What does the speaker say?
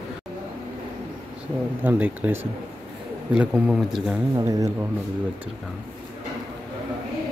So அதுதான் decoration. இதில் கும்பம் வச்சுருக்காங்க, இதில் ஒன்று இது வச்சுருக்காங்க.